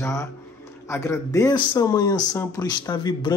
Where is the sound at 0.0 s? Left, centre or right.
Centre.